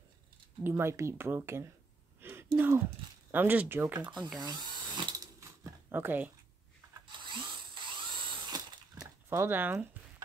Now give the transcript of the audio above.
You might be broken. No. I'm just joking. Calm down. Okay. Fall down.